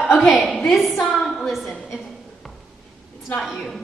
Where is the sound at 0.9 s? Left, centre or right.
Centre.